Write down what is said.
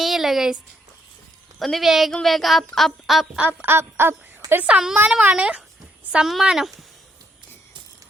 ഇല്ല ഗൈസ്, ഒന്ന് വേഗം വേഗം up up up up up up. ഒരു സമ്മാനമാണ്, സമ്മാനം.